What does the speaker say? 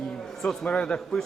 В соцмережах пишуть.